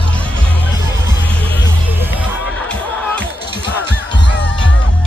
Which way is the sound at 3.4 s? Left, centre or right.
Left.